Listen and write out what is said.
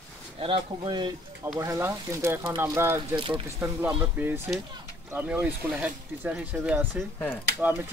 এরা খুবই অবহেলা, কিন্তু এখন আমরা যে প্রতিষ্ঠানগুলো আমরা পেয়েছি, তো আমি ওই স্কুলে হেড টিচার হিসেবে আছি। হ্যাঁ। তো আমি।